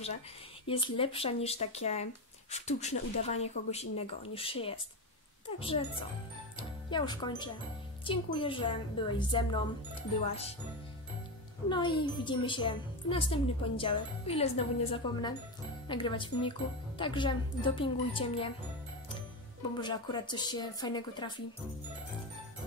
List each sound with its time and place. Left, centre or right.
0.7 s a woman's voice: centre
6.9 s a woman's voice: centre
11.7 s a woman's voice: centre
19.8 s a woman's voice: centre